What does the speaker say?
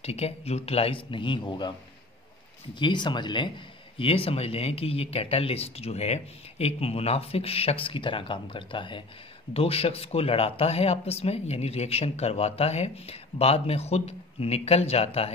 ठीक है, यूटिलाइज नहीं होगा। ये समझ लें कि ये कैटालिस्ट जो है एक मुनाफिक शख्स की तरह काम करता है। दो शख्स को लड़ाता है आपस में, यानी रिएक्शन करवाता है, बाद में खुद निकल जाता है।